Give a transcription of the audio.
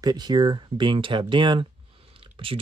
Bit here being tabbed in, but you